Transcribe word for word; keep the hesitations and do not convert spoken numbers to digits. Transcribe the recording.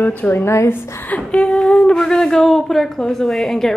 It's really nice. And we're gonna go put our clothes away and get